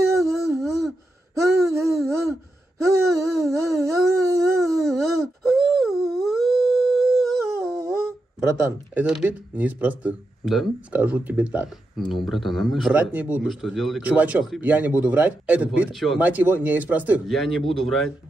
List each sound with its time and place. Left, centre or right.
0.1 s a sound: centre
2.8 s wail: centre
5.5 s a sound: centre
6.2 s dog: centre
7.5 s humming: centre
8.9 s speech: centre